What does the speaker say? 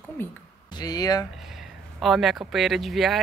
Comigo. Dia. Ó, minha companheira de viagem.